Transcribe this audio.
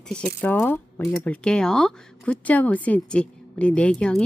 씩도 올려볼게요. 9.5cm 우리 내경이.